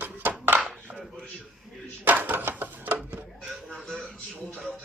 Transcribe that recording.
Barış'ın gelişimi. Orada sol tarafta.